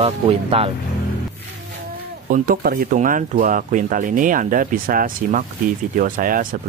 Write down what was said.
kuintal. Untuk perhitungan 2 kuintal ini Anda bisa simak di video saya sebelumnya.